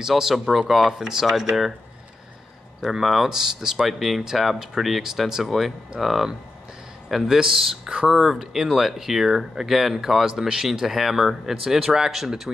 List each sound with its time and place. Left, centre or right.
0.0 s speech: centre
2.8 s speech: centre
7.9 s speech: right
8.2 s speech: centre